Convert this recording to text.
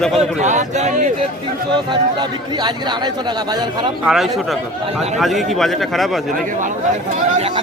কত করে? নিচে 300 350 টাকা বিক্রি, আজকের 250 টাকা, বাজার খারাপ। 250 টাকা। আজকে কি বাজারটা খারাপ আছে নাকি?